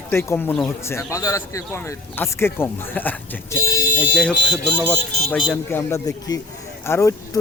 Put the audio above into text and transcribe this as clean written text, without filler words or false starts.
অনেকটাই কম মনে হচ্ছে। বাজার আজকে কম। আজকে কম। আচ্ছা আচ্ছা, যাই হোক, ধন্যবাদ ভাইজানকে। আমরা দেখি আরও একটু।